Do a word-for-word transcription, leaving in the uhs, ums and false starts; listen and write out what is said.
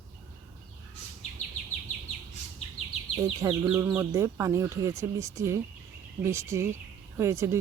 এই ক্ষেতগুলোর মধ্যে পানি উঠে গেছে, বৃষ্টি বৃষ্টি হয়েছে দুই।